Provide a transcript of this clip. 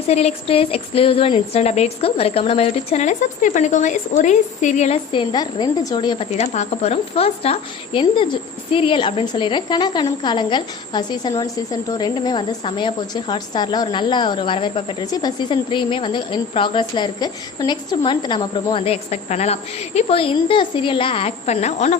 Serial express exclusive and instant அப்டேட்ஸ்க்கு மறக்காம நம்ம YouTube சேனலை சப்ஸ்கிரைப் பண்ணிக்கோங்க. எஸ், ஒரே சீரியலை சேர்ந்த ரெண்டு ஜோடியை பற்றி தான் பார்க்க போகிறோம். ஃபர்ஸ்ட்டாக எந்த சீரியல் அப்படின்னு சொல்லிடுறேன். கனா காணும் காலங்கள் சீசன் 1, சீசன் 2 ரெண்டுமே வந்து செமையாக போச்சு. ஹாட் ஸ்டாரில் ஒரு நல்ல ஒரு வரவேற்பை பெற்றுச்சு. இப்போ சீசன் 3யுமே வந்து இன் ப்ராக்ரஸில் இருக்குது. So next month நம்ம ப்ரோமோ வந்து எக்ஸ்பெக்ட் பண்ணலாம். இப்போ இந்த சீரியலில் ஆக்ட் பண்ண ஒன் ஆஃப்